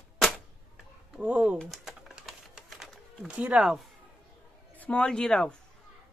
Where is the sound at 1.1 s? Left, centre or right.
Centre.